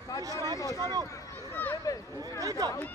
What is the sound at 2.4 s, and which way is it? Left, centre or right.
Speech, right.